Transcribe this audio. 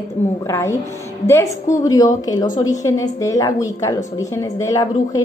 Murray descubrió que los orígenes de la Wicca, los orígenes de la brujería,